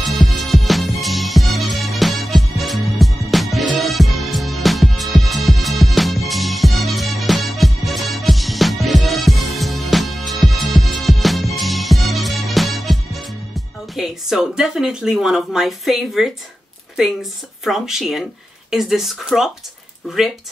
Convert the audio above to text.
Okay, so definitely one of my favorite things from Shein is this cropped, ripped